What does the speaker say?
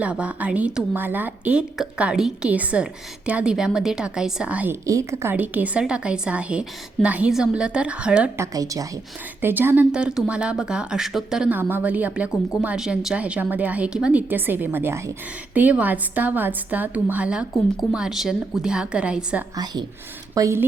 लावा आणि तुम्हाला एक काडी केसर त्या दिव्यामध्ये टाकायचं आहे. एक काडी केसर टाकायचं आहे. नाही जमलं तर हळद टाकायची आहे. त्याच्यानंतर तुम्हाला बघा अष्टोत्तर नामावली आपल्या कुंकुमार्जनच्या ह्याच्यामध्ये आहे किंवा नित्यसेवेमध्ये आहे, ते वाचता वाचता तुम्हाला कुंकुमार्चन उद्या करायचं आहे. पहिली.